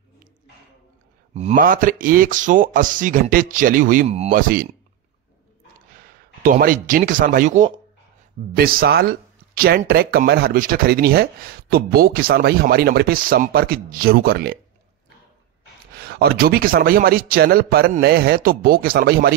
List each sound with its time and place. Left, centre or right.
1.3 s speech: right
5.9 s speech: right
15.9 s speech: right